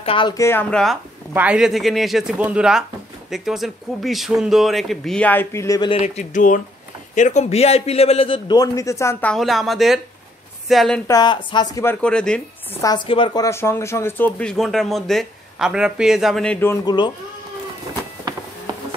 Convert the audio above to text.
কালকে আমরা বাইরে থেকে নিয়ে এসেছি বন্ধুরা। দেখতে পাচ্ছেন খুবই সুন্দর একটি ভিআইপি লেভেলের একটি ড্রোন। এরকম ভিআইপি লেভেলে যদি ড্রোন নিতে চান তাহলে আমাদের চ্যানেলটা সাবস্ক্রাইব করে দিন। সাবস্ক্রাইব করার সঙ্গে সঙ্গে 24 ঘন্টার মধ্যে আপনারা পেয়ে যাবেন এই ড্রোনগুলো।